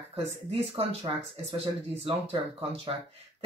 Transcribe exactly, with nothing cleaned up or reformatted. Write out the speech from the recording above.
Because these contracts, especially these long-term contracts,